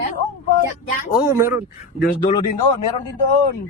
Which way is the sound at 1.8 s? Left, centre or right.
Left.